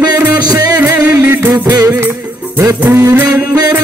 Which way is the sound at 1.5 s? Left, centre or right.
Right.